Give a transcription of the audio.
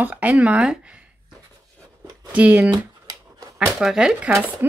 Noch einmal den Aquarellkasten.